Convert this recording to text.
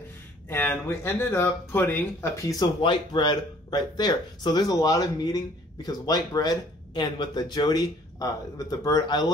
And we ended up putting a piece of white bread right there. So there's a lot of meaning because white bread and with the Jody, with the bird.